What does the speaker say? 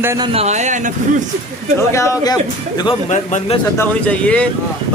ना नहाया ना कुछ। तो क्या हो गया? देखो मन में श्रद्धा होनी चाहिए।